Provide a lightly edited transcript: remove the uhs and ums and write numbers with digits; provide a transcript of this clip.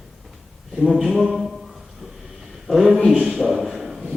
Всі мовчимо? Але я вам інше скажу.